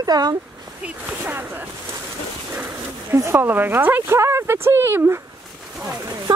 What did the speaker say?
Down. He's following us. Take care of the team.